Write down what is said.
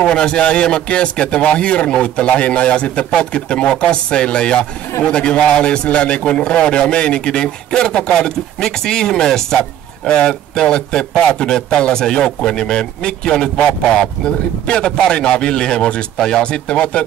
Hirvonen jäi hieman kesken, te vaan hirnuitte lähinnä ja sitten potkitte mua kasseille ja muutenkin vähän oli sillä niin kuin rodeo-meininki, niin kertokaa nyt, miksi ihmeessä te olette päätyneet tällaiseen joukkueen nimeen. Mikki on nyt vapaa. Pientä tarinaa villihevosista ja sitten voitte.